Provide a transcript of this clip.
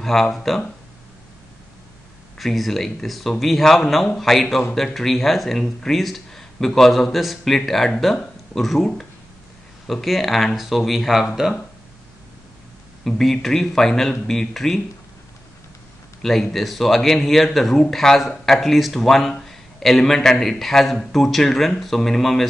Have the trees like this. So we have now height of the tree has increased because of the split at the root. Okay, and so we have the B tree, final B tree like this. So again here the root has at least one element and it has two children, so minimum is